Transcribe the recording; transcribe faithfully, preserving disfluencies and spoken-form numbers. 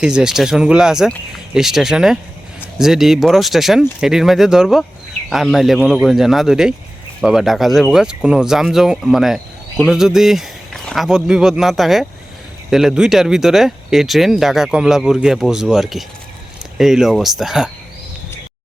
যে স্টেশনগুলো আছে, এই স্টেশনে যেটি বড় স্টেশন এটির মধ্যে ধরবো, আর নাইলে মনে করেন যে না ধরেই বাবা ঢাকা যাবো। গাছ কোনো জামজম মানে কোনো যদি আপদ বিপদ না থাকে তাহলে দুইটার ভিতরে এই ট্রেন ঢাকা কমলাপুর গিয়ে পৌঁছবো আর কি। এই হলো অবস্থা।